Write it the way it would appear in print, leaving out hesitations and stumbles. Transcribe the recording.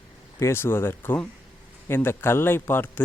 பேசுவதற்கும் இந்த கல்லை பார்த்து.